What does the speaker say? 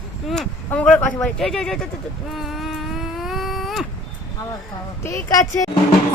এমন করে কথা বলে। ঠিক আছে।